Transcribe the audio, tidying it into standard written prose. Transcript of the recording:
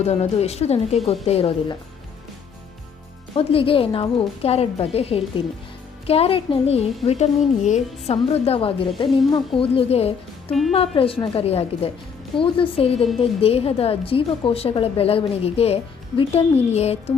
ಅನ್ನೋದು ಎಷ್ಟು ಜನಕ್ಕೆ ಗೊತ್ತೇ ಇರೋದಿಲ್ಲ. ಮೊದಲಿಗೆ ನಾವು ಕ್ಯಾರೆಟ್ ಬಗ್ಗೆ ಹೇಳ್ತೀನಿ. ಕ್ಯಾರೆಟ್ನಲ್ಲಿ ವಿಟಮಿನ್ ಎ ಸಮೃದ್ಧವಾಗಿರುತ್ತೆ. ನಿಮ್ಮ ಕೂದಲಿಗೆ ತುಂಬ ಪ್ರಯೋಜನಕಾರಿಯಾಗಿದೆ. ಕೂದಲು ಸೇರಿದಂತೆ ದೇಹದ ಜೀವಕೋಶಗಳ ಬೆಳವಣಿಗೆಗೆ ವಿಟಮಿನ್ ಎ.